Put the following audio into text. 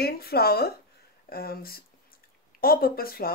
Plain flour, all-purpose flour.